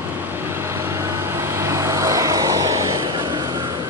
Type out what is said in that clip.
(no speech)